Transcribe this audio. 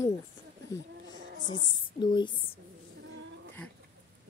Ovo. Um, às vezes dois, tá?